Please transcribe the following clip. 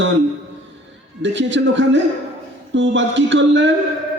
দেখিয়েছেন ওখানে। প্রভুপাদ কি করলেন?